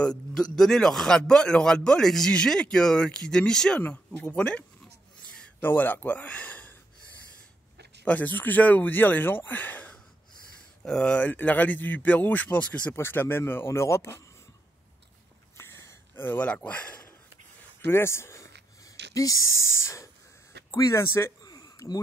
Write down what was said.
Donner leur ras-le-bol, exiger qu'ils démissionnent. Vous comprenez? Donc voilà, quoi. C'est tout ce que j'avais à vous dire, les gens. La réalité du Pérou, je pense que c'est presque la même en Europe. Voilà, quoi. Je vous laisse. Peace. Cuídense.